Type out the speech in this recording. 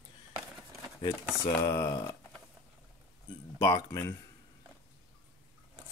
It's Bachmann.